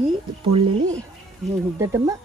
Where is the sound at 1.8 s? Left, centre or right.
Centre.